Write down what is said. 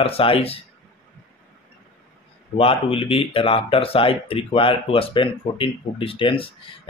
Size, what will be rafter size required to span 14-foot distance?